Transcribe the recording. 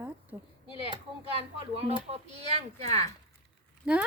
นี่แหละโครงการพ่อหลวงเราพอเพียงจ้ะ งา